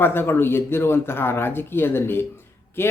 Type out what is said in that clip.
ವಾದಗಳು ಎದ್ದಿರುವಂತಹ ರಾಜಕೀಯದಲ್ಲಿ.